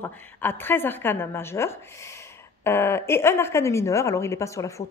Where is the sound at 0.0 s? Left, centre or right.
Centre.